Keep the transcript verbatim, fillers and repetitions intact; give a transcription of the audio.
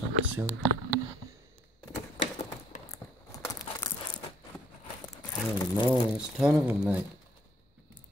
Something silly. Holy moly, there's a ton of them, mate.